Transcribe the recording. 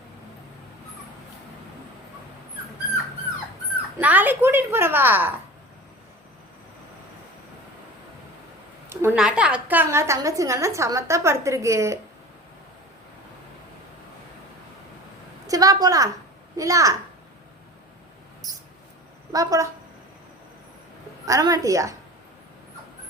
நாளைக்கு கூட்டிட்டு போறவா. உன்னாட்ட அக்காங்க தங்கச்சிங்கன்னா சமத்தா படுத்திருக்கு. சரி வா போலாம். நிலா வா போலாம். வரமாட்டியா?